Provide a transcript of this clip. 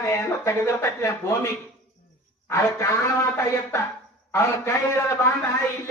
ಏನು ತೆಗೆದಿರ್ತೈತಿ ಭೂಮಿಗೆ, ಅದು ಕಾಣುವಂತಾಗಿತ್ತ. ಅವನ ಕೈ ಹಿಡಿದ ಬಂದ ಇಲ್ಲಿ.